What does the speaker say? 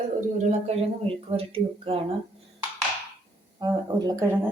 ഒരു ഉരുളക്കിഴങ്ങ് മെഴുക്ക് പുരട്ടി വെക്കുകയാണ്. ഉരുളക്കിഴങ്ങ്.